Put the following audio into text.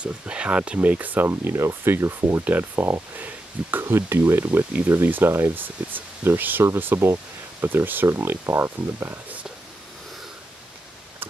So if you had to make some, you know, figure four deadfall, you could do it with either of these knives. They're serviceable, but they're certainly far from the best.